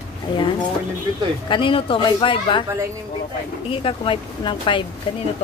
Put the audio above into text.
Ayan. Mo inimbita eh. Kanino to? May 5 ba? Hingi ka kung may ng 5. Kanino to?